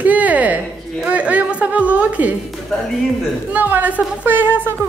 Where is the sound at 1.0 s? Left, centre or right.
Centre.